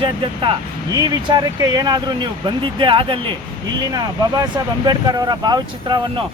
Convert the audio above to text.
ರಾಜ್ಯಾದ್ಯಂತ ಈ ವಿಚಾರಕ್ಕೆ ಏನಾದರೂ ನೀವು ಬಂದಿದ್ದೇ ಆದಲ್ಲಿ ಇಲ್ಲಿನ ಬಾಬಾ ಸಾಹೇಬ್ ಅಂಬೇಡ್ಕರ್ ಅವರ ಭಾವಚಿತ್ರವನ್ನು.